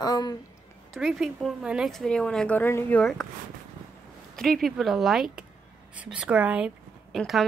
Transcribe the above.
3 people in my next video when I go to New York. 3 people to like, subscribe, and comment.